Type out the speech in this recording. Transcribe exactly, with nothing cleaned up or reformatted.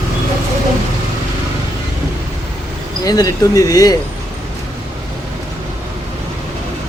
ఏంది రిట్టుంది ఇది?